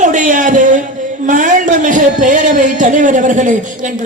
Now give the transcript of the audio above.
முடியாது. மாண்புமிகு பேரவை தலைவர் அவர்களே என்று.